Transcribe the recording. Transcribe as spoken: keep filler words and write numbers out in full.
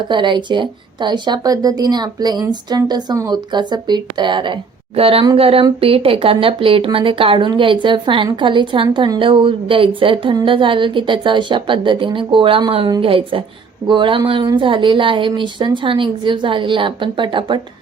करायची आहे. तर अशा पद्धतीने आपलं इन्स्टंट असं मोदकाचं पीठ तयार आहे. गरम गरम पीठ एखाद्या प्लेटमध्ये काढून घ्यायचं आहे. फॅन खाली छान थंड होऊ द्यायचं आहे. थंड झालं की त्याचा अशा पद्धतीने गोळा मळून घ्यायचा आहे. गोळा मळून झालेला आहे, मिश्रण छान एकजीव झालेलं आहे. आपण पटापट.